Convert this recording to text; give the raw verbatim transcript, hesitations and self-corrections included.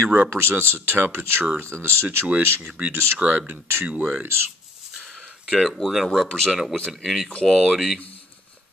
Represents the temperature, then the situation can be described in two ways. Okay, we're going to represent it with an inequality.